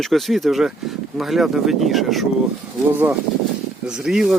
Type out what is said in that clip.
Світи вже наглядно видніше, що лоза зріла.